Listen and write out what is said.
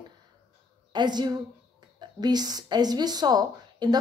As we saw in the